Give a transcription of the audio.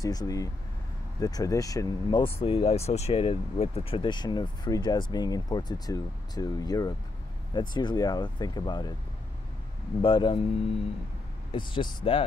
Usually the tradition, mostly I associate it with the tradition of free jazz being imported to Europe. That's usually how I think about it. But it's just that.